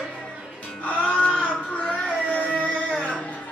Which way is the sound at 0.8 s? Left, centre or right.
Left.